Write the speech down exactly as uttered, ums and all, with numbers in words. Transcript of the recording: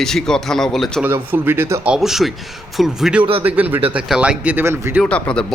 বেশি কথা না বলে চলে যাবো ফুল ভিডিওতে। অবশ্যই ফুল ভিডিওটা দেখবেন, ভিডিওতে একটা লাইক দিয়ে দেবেন, ভিডিওটা আপনাদের।